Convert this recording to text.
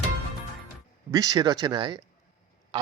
বিশ্বের রচনায়।